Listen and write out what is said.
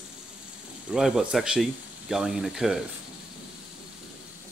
The robot's actually going in a curve.